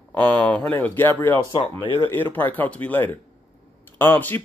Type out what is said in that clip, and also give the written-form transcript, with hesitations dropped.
Her name was Gabrielle something. It'll probably come to me later. She